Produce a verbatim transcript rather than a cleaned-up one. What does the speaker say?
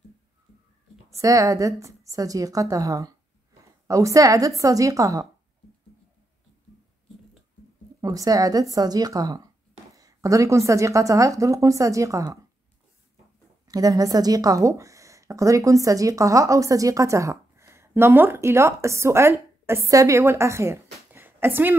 ساعدت صديقتها أو ساعدت صديقها أو ساعدت صديقها. يقدر يكون صديقتها، يقدر يكون صديقها. إذا هنا صديقه، يقدر يكون صديقها أو صديقتها. نمر إلى السؤال السابع والأخير. أتمم.